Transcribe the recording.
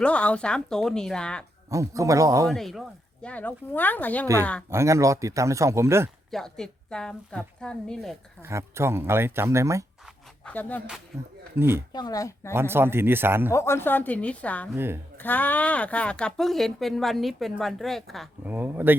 รอเอาสามโตนี่ล่ะ เอ้าก็มารอเอา บ่ได้รอยายเราห่วงอะยังว่า เอางั้นรอติดตามในช่องผมเด้อ จะติดตามกับท่านนี่แหละค่ะ ครับ ช่องอะไรจำได้ไหม จำได้ไหม นี่ ช่องอะไรไหน ออนซอนถิ่นอีสาน โอ้ออนซอนถิ่นอีสาน นี่ ค่ะค่ะกับเพิ่งเห็นเป็นวันนี้เป็นวันแรกค่ะ โอ้ได้